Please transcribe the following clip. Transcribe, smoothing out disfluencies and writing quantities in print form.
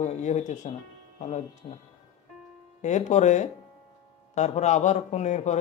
ইয়ে হইতেছে না, ভালো হচ্ছে না। এরপরে তারপরে আবার 15 পরে।